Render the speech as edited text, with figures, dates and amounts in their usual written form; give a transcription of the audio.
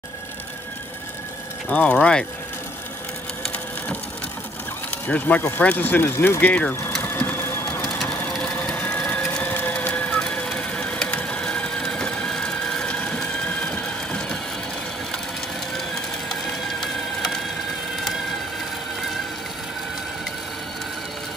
All right. Here's Michael Francis in his new Gator.